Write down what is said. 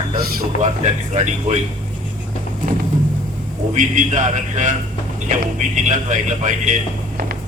सुरुवात त्या ठिकाणी होईल. ओबीसीचं आरक्षण हे ओबीसीलाच राहिलं पाहिजे.